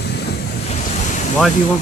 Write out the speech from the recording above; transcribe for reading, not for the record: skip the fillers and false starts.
Why do you want